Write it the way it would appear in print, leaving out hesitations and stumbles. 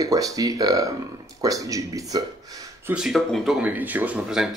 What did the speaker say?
Questi Jibbitz. Sul sito, appunto, come vi dicevo, sono presenti